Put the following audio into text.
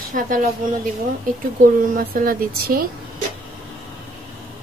সাদা লবণও দিব, একটু গরুর মশলা দিচ্ছি।